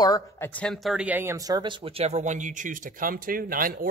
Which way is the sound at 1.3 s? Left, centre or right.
Right.